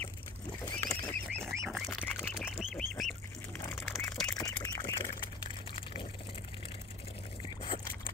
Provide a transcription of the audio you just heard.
(no speech)